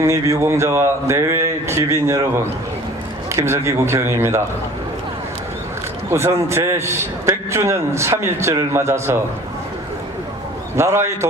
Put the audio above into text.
독립유공자와 내외 귀빈 여러분, 김석기 국회의원입니다. 우선 제100주년 3.1절을 맞아서 나라의